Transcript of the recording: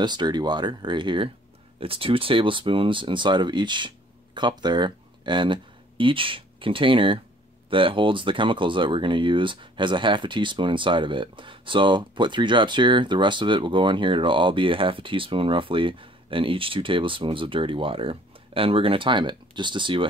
This dirty water right here. It's 2 tablespoons inside of each cup there, and each container that holds the chemicals that we're going to use has a half a teaspoon inside of it. So put 3 drops here, the rest of it will go in here. It'll all be a half a teaspoon roughly in each 2 tablespoons of dirty water. And we're going to time it just to see what